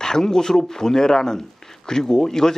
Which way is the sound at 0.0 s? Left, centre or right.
Centre.